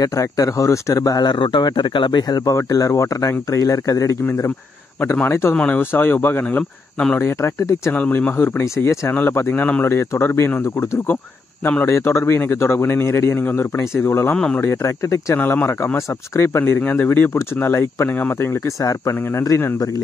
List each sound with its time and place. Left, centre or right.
0.0 s speech: left
2.4 s speech: left
5.3 s speech: left
7.9 s speech: left
8.4 s speech: left
11.8 s speech: left
14.3 s speech: centre
14.6 s speech: left
15.3 s speech: left
16.3 s speech: left
16.8 s speech: left
18.8 s speech: left